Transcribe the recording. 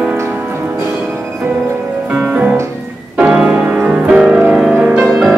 (no speech)